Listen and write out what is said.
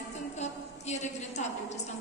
Încă e regretabil ce s-a